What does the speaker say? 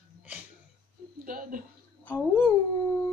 Da, da. Au.